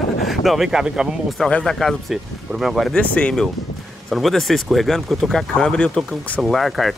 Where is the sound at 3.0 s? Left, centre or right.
Centre.